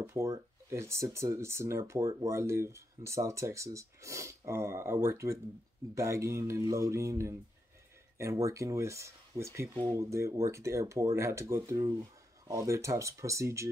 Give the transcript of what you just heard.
Airport. It's an airport where I live in South Texas. I worked with bagging and loading and working with people that work at the airport. I had to go through all their types of procedures.